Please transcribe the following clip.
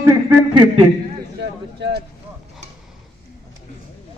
16-15.